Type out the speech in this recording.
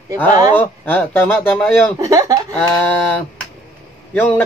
Diba? Oo. Tama, tama yun. Yung